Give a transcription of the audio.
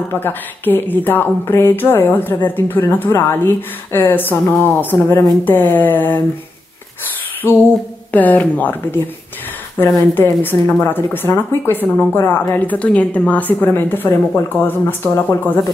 Alpaca che gli dà un pregio e oltre ad avere tinture naturali sono veramente super morbidi. Veramente mi sono innamorata di questa lana qui. Questa non ho ancora realizzato niente, ma sicuramente faremo qualcosa, una stola, qualcosa.